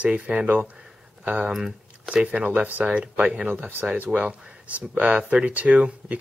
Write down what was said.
Safe handle left side, bite handle left side as well. 32, you